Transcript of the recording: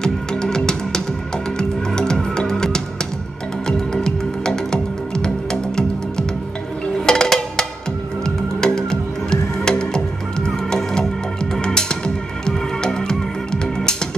(no speech)